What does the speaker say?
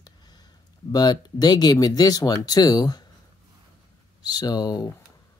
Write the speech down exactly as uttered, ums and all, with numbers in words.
But they gave me this one too. So.